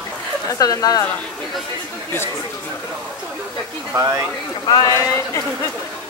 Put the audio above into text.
それなら。 Bye. Bye.